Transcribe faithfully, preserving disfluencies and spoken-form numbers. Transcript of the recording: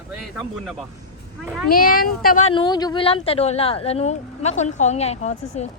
ไปทำบุญนะบ่ แม่นแต่ว่าหนูอยู่บุรีรัมย์แต่โดนแล้วแล้วหนูมาขนของใหญ่ของซื่อ